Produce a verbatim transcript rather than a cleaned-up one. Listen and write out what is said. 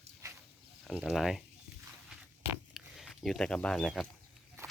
อันตราย อยู่แต่กับบ้านนะครับ